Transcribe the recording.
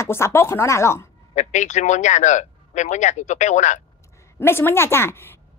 Kuv xav paub qhov no na los. Peb tsis muaj nyaj na, mej muaj nyaj tus tuaj peb ua na. Mej tsis muaj nyaj cas?